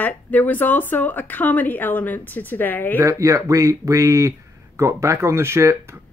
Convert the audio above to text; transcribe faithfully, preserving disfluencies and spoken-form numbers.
There was also a comedy element to today. That, yeah, we, we got back on the ship.